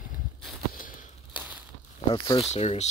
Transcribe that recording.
At first there is.